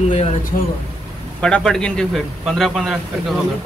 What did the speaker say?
ये वाला 6 गो। फटाफट गिन के फिर 15-15 करके होगा।